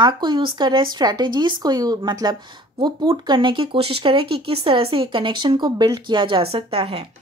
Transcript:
को यूज़ कर रहे हैं, स्ट्रेटजीज को मतलब वो पुट करने की कोशिश कर रहे हैं कि किस तरह से ये कनेक्शन को बिल्ड किया जा सकता है।